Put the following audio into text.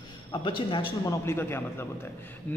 अब बच्चे natural monopoly का क्या मतलब होता है?